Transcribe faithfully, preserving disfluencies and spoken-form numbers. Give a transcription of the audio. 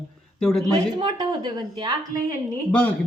तेवढ्यात माझे लयच मोठं होते पण ते आखलं ह्यांनी. बघा की.